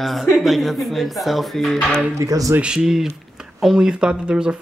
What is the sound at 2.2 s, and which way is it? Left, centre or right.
Speech, right.